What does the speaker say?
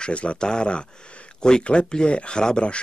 Zlatara, koji kleplje hrabraše.